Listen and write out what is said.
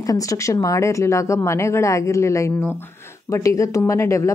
Construction ಮಾಡೇ ಇರಲಿಲ್ಲ, ಆಗ ಮನೆಗಳೇ ಆಗಿರಲಿಲ್ಲ ಇನ್ನೂ. ಬಟ್ ಈಗ ತುಂಬಾ ಡೆವಲಪ್.